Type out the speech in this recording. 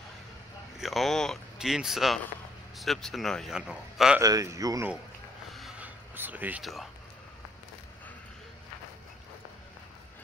Ja, Dienstag, 17. Januar, Juni. Was rede ich da?